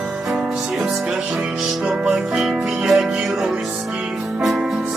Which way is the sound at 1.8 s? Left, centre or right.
Centre.